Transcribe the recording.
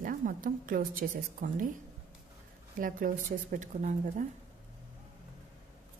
ఇలా మొత్తం క్లోజ్ చేసేసుకోండి. ఇలా క్లోజ్ చేసి పెట్టుకున్నాం కదా.